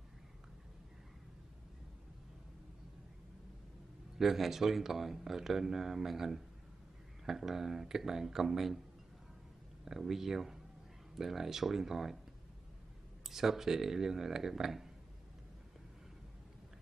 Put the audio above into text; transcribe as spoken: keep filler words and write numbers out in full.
Liên hệ số điện thoại ở trên màn hình hoặc là các bạn comment video để lại số điện thoại, shop sẽ liên hệ lại các bạn.